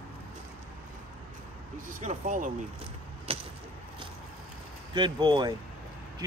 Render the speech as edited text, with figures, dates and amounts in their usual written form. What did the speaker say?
He's just gonna follow me. Good boy.